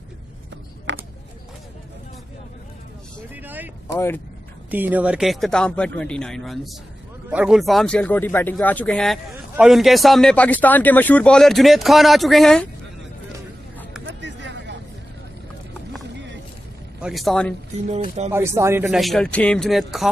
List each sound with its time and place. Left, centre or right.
0.9 s a sound: right
3.4 s speech: centre
3.8 s speech: centre
4.6 s speech: centre
14.0 s a sound: right
17.0 s speech: centre
17.8 s speech: right
18.3 s speech: centre